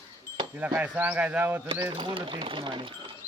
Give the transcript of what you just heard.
तिला काय सांगायचं जावं तर लयच बोलत आहे पुन्हा.